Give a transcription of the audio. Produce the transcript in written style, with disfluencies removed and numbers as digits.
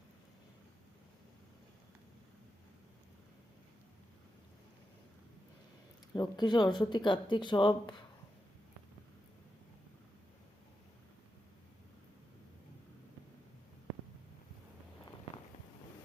লক্ষ্মী, সরস্বতী, কার্তিক সব।